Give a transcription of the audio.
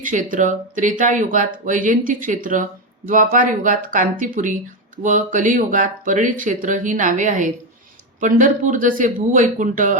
क्षेत्र, त्रेतायुगात वैजयंती क्षेत्र, द्वापार युगात कांतीपुरी व कलियुगात परळी क्षेत्र ही नावे आहेत. पंढरपूर जसे भूवैकुंठ.